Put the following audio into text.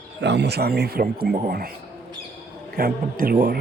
Ramasamy from Kumbakonam. Camp Thiruvarur.